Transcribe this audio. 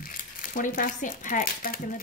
25-cent packs back in the